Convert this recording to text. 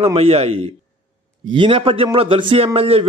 కారణమయ్యాయి. ఈ నేపథ్యంలో దర్శి ఎమ్మెల్యే.